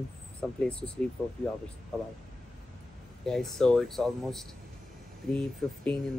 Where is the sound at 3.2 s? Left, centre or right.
Centre.